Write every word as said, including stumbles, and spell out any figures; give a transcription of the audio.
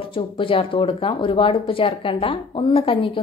കുറച്ച് ഉപ്പ് ചേർത്ത് കൊടുക്കാം. ഒരുപാട് ഉപ്പ് ചേർക്കണ്ട, ഒന്ന് കഞ്ഞിക്ക്.